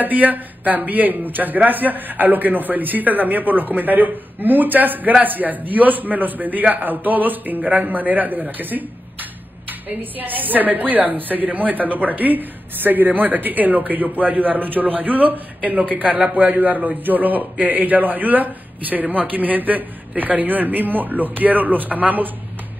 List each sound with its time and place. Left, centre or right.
0.0 s a woman's voice: right